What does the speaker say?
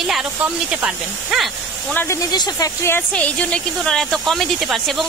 আরো কম নিতে পারবেন। হ্যাঁ, ওনাদের নিজস্ব ফ্যাক্টরি আছে, এই জন্য কিন্তু ওনারা এত কমে দিতে পারছে। এবং